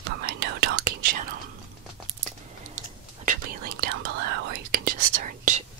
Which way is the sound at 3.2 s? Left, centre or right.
Right.